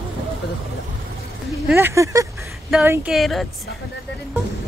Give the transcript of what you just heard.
Daming carrots.